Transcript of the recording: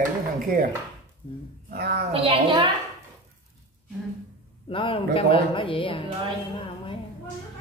Cái thằng kia. À, Cái vàng chưa? Nó cái mà nó vậy à. Rồi. Nó không ấy.